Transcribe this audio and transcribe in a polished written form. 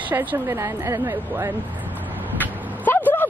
Shed siyang ganan, alam may upuan. Sandra!